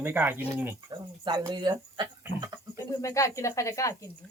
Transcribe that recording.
ไม่กล้ากินเลยอยู่นี่ สั่นเลยเด้อ ไอ้มือไม่กล้ากินแล้วใครจะกล้ากิน